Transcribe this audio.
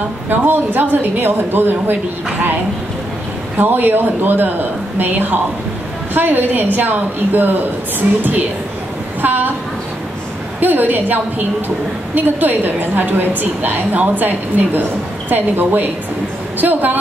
然后你知道这里面有很多的人会离开，然后也有很多的美好。它有一点像一个磁铁，它又有一点像拼图，那个对的人他就会进来，然后在那个位置。所以我刚刚。